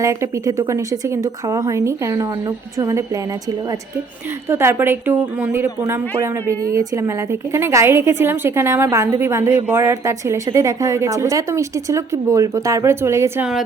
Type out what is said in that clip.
একটা পিঠের দোকান এসেছে, কিন্তু খাওয়া হয়নি, কেননা অন্য কিছু আমাদের প্ল্যান আছিল আজকে। তো তারপরে একটু মন্দিরে প্রণাম করে আমরা বেরিয়ে গেছিলাম মেলা থেকে। এখানে গাড়ি রেখেছিলাম, সেখানে আমার বান্ধবী, বান্ধবীর বর আর তার ছেলের সাথে দেখা হয়ে গেছিলো। এত মিষ্টি ছিল কি বলবো। তারপরে চলে গেছিলাম আমরা।